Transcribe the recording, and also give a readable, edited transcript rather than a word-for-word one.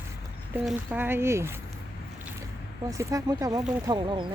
เดินไป ว่าสิพาหมู่เจ้ามาเบิ่งท้องร่อง